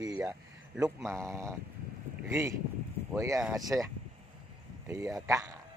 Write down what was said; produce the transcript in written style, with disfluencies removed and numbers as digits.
Vì lúc mà ghi với xe thì cả.